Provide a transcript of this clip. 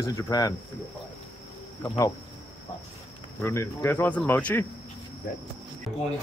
In Japan. Come help. We don't need. You guys want some mochi?